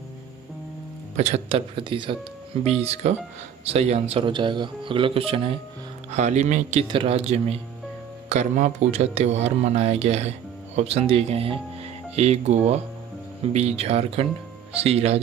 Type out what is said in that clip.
75%। B इसका सही answer हो जाएगा। अगला क्वेश्चन है, हाल ही में किस राज्य में कर्मा पूजा त्यौहार मनाया गया है? ऑप्शन दिए गए हैं A Goa, B Jharkhand, C.